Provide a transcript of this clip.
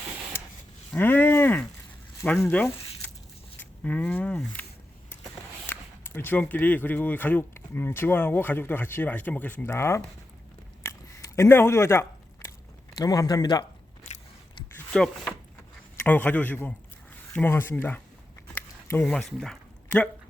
맛있는데요? 직원끼리 그리고 가족, 직원하고 가족도 같이 맛있게 먹겠습니다. 옛날 호두과자 너무 감사합니다. 직접 가져오시고 너무 고맙습니다. 너무 고맙습니다. 예.